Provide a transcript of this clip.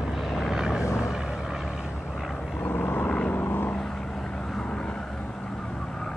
(no speech)